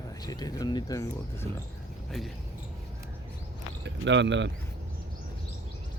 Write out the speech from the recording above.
সেটার জন্যই তো আমি বলতেছিলাম। এই যে দাঁড়ান দাঁড়ান।